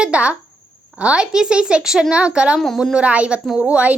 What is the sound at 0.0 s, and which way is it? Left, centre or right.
A woman's voice, right.